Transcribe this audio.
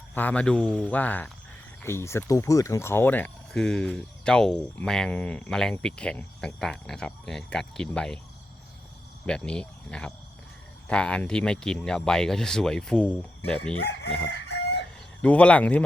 พามาดูว่าไอ้ศัตรูพืชของเขาเนี่ยคือเจ้าแมลงปีกแข็งต่างๆนะครับกัดกินใบ แบบนี้นะครับ ถ้าอันที่ไม่กินเนี่ยใบก็จะสวยฟูแบบนี้นะครับ ดูฝรั่งที่